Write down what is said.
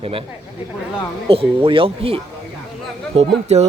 เห็นไหม โอ้โห เดี๋ยวพี่ ผมเพิ่งเจอ